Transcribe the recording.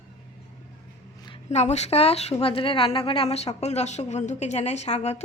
নমস্কার, সুভদ্রা রান্নাঘরে আমার সকল দর্শক বন্ধুকে জানাই স্বাগত।